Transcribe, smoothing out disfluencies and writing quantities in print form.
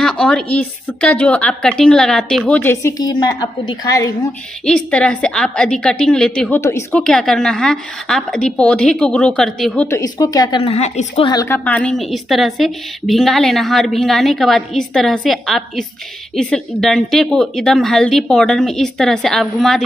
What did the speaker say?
और इसका जो आप कटिंग लगाते हो, जैसे कि मैं आपको दिखा रही हूँ, इस तरह से आप यदि कटिंग लेते हो तो इसको क्या करना है, आप यदि पौधे को ग्रो करते हो तो इसको क्या करना है, इसको हल्का पानी में इस तरह से भिंगा लेना है। और भिंगाने के बाद इस तरह से आप इस डंडे को एकदम हल्दी पाउडर में इस तरह से आप घुमा।